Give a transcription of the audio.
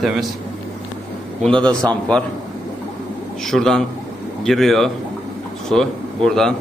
Temiz. Bunda da sump var. Şuradan giriyor su. Buradan.